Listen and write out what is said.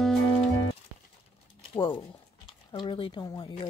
Whoa. I really don't want you guys.